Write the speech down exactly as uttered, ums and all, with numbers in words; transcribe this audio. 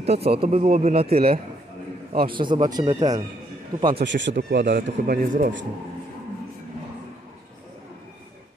To co? To by byłoby na tyle. O, jeszcze zobaczymy ten. Tu pan coś jeszcze dokłada, ale to chyba nie zrośnie.